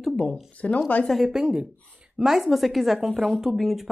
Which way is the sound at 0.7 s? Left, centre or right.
Left.